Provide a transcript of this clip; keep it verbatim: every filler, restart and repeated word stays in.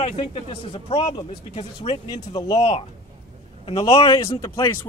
I think that this is a problem is because it's written into the law. And the law isn't the place.